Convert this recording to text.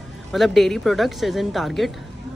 मतलब dairy products is in Target.